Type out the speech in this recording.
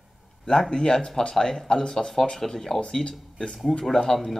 Sagen Sie als Partei, alles was fortschrittlich aussieht, ist gut, oder haben Sie